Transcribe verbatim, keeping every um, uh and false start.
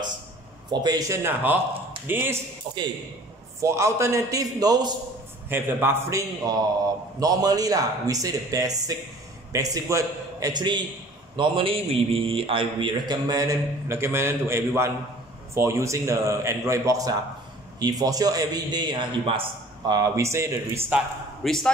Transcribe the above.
For patient lah, huh? This okay. For alternative, those have the buffering or normally lah, we say the basic basic word. Actually, normally we, we I we recommend recommend to everyone for using the Android box ah. He for sure every day ah, he must uh, we say the restart. Restart.